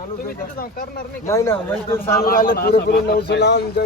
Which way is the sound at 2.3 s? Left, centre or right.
Left.